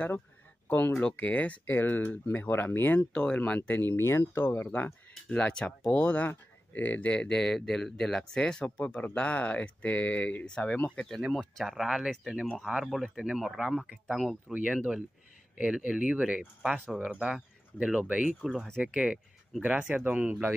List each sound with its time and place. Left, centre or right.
0.7 s speech: left
3.1 s speech: centre; by 4.6 s left
5.3 s speech: centre
11.1 s speech: centre
14.5 s speech: centre
19.6 s speech: centre